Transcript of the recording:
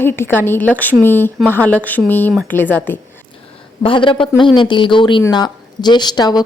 काही ठिकाणी लक्ष्मी, महालक्ष्मी म्हटले जाते. भाद्रपद महिन्यातील गौरींना ज्येष्ठा व